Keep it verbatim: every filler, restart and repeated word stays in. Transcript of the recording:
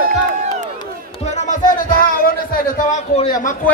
Twina maseneta haha, nĩ seneta wa kũrĩa Makwe.